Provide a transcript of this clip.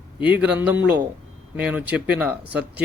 ఈ గ్రంథంలో నేను చెప్పిన సత్య.